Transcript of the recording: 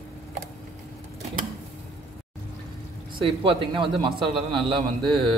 okay, so இப்போ பார்த்திங்கன்னா வந்து மசாலாலாம் நல்லா வந்து